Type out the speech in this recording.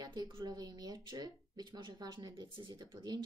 tej Królowej Mieczy, być może ważne decyzje do podjęcia.